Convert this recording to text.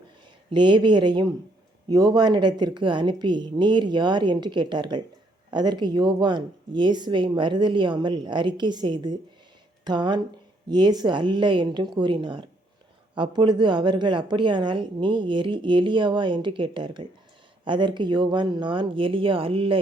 லேவியரையும் யோவானிடத்திற்கு அனுப்பி, நீர் யார் என்று கேட்டார்கள். அதற்கு யோவான் இயேசுவை மறுதலியாமல் அறிக்கை செய்து தான் இயேசு அல்ல என்றும் கூறினார். அப்பொழுது அவர்கள், அப்படியானால் நீ எலியாவா என்று கேட்டார்கள். அதற்கு யோவான், நான் எலியா அல்ல.